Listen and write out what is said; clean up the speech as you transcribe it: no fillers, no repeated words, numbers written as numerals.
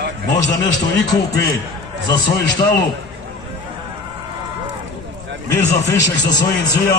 Možda nešto i kupi za svoju štalu. Mirza Fišek sa svojim cvijama.